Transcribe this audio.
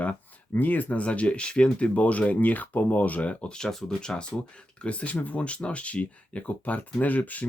Nie jest na zasadzie święty Boże, niech pomoże od czasu do czasu, tylko jesteśmy w łączności jako partnerzy.